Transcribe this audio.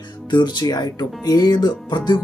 തീർച്ചയായിട്ടും ഏത് പ്രതികൂല